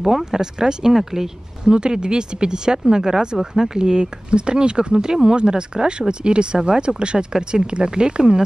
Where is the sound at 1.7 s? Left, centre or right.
Right.